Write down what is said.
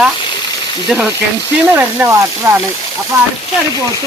ഇത് കിണറ്റിന്ന് വരുന്ന വാട്ടറാണ്. അപ്പൊ അടുത്തൊരു പോത്ത്.